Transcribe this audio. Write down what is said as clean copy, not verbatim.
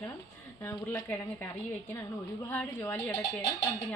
ഉരുളക്കിഴങ്ങ് കറി വെക്കണം. അങ്ങനെ ഒരുപാട് ജോലി കിടക്കുകയാണ്. നമുക്ക്.